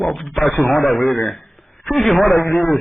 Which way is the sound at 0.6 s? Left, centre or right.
Left.